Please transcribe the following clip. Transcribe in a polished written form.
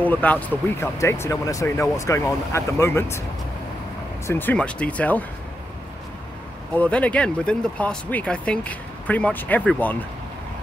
All about the week updates. You don't want to necessarily know what's going on at the moment. It's in too much detail. Although then again, within the past week, I think pretty much everyone